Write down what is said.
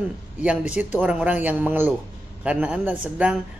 Yang di situ orang-orang yang mengeluh karena Anda sedang